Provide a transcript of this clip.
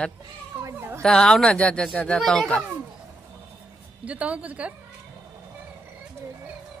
तो आओ ना, जा, जा, जा, जा, ताऊ कर। जो ताऊ कुछ कर।